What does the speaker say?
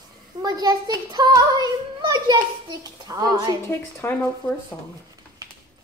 Majestic time, majestic time. And she takes time out for a song.